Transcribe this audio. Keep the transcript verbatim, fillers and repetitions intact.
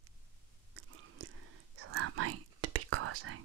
So that might be causing.